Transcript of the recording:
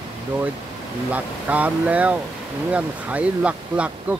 โดยหลักการแล้วเงื่อนไขหลักๆก็